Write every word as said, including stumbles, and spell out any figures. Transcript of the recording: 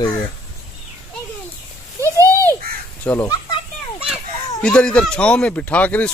चलो इधर इधर छांव में बिठा कर।